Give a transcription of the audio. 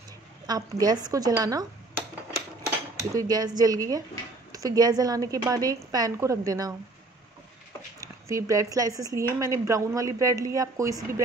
आप गैस को जलाना, देखो गैस जल गई है। तो फिर गैस जलाने के बाद एक पैन को रख देना। फिर ब्रेड स्लाइसेस लिए मैंने, ब्राउन वाली ब्रेड ली है, आप कोई सी भी ब्रेड।